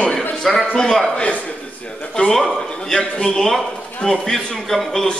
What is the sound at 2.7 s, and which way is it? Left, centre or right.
Speech, left.